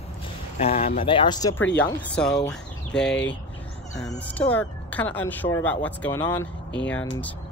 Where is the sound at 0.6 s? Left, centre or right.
Left.